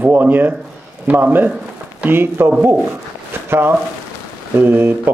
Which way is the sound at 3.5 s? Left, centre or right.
Right.